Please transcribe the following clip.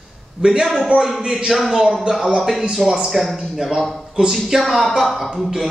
Veniamo poi invece a nord alla penisola scandinava, così chiamata appunto in